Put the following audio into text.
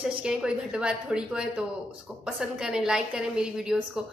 कोई घट बात थोड़ी को है, तो उसको पसंद करें, लाइक करें मेरी वीडियोस को।